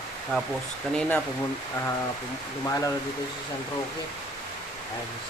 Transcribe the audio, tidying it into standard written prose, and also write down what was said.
Tapos kanina dumalaw na dito si San Roque. Ayan, si